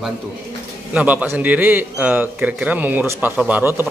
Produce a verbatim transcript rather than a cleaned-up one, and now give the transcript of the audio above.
Bantu. Nah, Bapak sendiri eh, kira-kira mengurus paspor baru atau